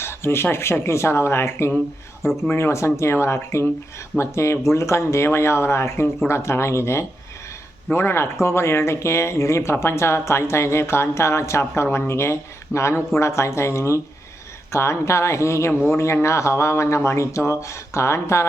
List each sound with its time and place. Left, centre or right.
0.0 s speech: left